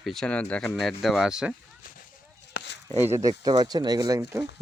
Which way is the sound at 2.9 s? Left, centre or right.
Right.